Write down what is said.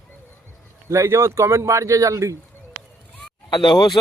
લઈ જાઓ તો કોમેન્ટ મારજો જલ્દી. આ દહો છે.